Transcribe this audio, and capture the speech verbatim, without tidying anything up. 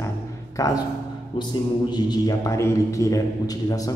Caso você mude de aparelho e queira utilizar só.